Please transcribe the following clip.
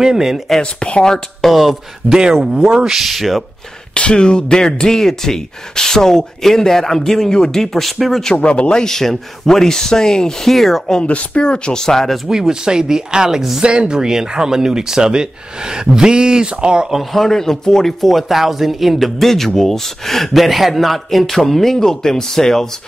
Women as part of their worship to their deity. So in that, I'm giving you a deeper spiritual revelation. What he's saying here on the spiritual side, as we would say the Alexandrian hermeneutics of it, these are 144,000 individuals that had not intermingled themselves.